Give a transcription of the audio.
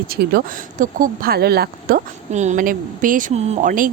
ছিল, তো খুব ভালো লাগতো। মানে বেশ অনেক।